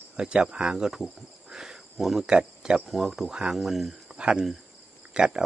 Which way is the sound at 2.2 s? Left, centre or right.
Centre.